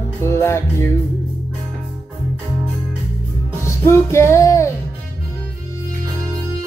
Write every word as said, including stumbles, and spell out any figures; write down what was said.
Like you. Spooky.